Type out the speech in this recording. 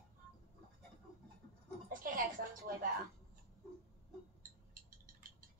This pickaxe sounds way better.